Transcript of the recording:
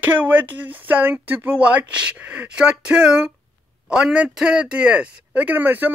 Can't wait to Sonic to watch Shrek 2 on Nintendo DS. Look at him so.